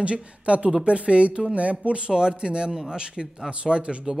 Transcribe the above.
Tá tudo perfeito, né? Por sorte, né? Acho que a sorte ajudou.